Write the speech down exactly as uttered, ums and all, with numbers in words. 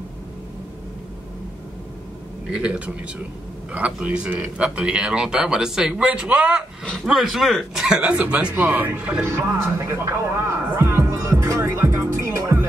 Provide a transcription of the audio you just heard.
He had twenty-two. I thought he said, I thought he had on that. I'm about to say, Rich what? Rich man. That's the best part. Ride with Lil Curry like I'm Timo.